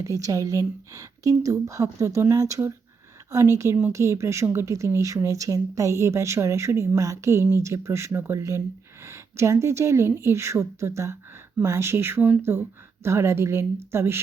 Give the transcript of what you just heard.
চাইলেন, কিন্তু ভক্ত তো নাছোড়। অনেকের মুখে এই প্রসঙ্গটি তিনি শুনেছেন, তাই এবার সরাসরি মাকেই নিজে প্রশ্ন করলেন, জানতে চাইলেন এর সত্যতা। মা শেষ পর্যন্ত ধরা দিলেন, তবে।